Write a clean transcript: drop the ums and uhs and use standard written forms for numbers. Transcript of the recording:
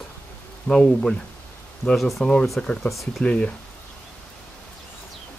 На убыль. Даже становится как-то светлее.